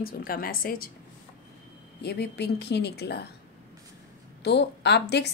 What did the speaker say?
उनका मैसेज, ये भी पिंक ही निकला। तो आप देख।